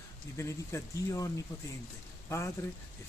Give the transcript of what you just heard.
Vi benedica Dio Onnipotente, Padre e